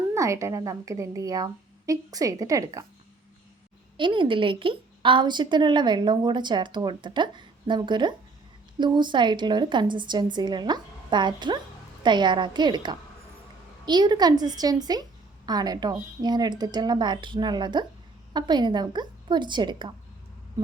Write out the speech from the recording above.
നന്നായിട്ട് തന്നെ നമുക്കിത് എന്ത് ചെയ്യാം, മിക്സ് ചെയ്തിട്ട് എടുക്കാം. ഇനി ഇതിലേക്ക് ആവശ്യത്തിനുള്ള വെള്ളവും കൂടെ ചേർത്ത് കൊടുത്തിട്ട് നമുക്കൊരു ലൂസായിട്ടുള്ളൊരു കൺസിസ്റ്റൻസിയിലുള്ള ബാറ്റർ തയ്യാറാക്കി എടുക്കാം. ഈ ഒരു കൺസിസ്റ്റൻസി ആണ് കേട്ടോ ഞാൻ എടുത്തിട്ടുള്ള ബാറ്ററിനുള്ളത്. അപ്പോൾ ഇനി നമുക്ക് പൊരിച്ചെടുക്കാം.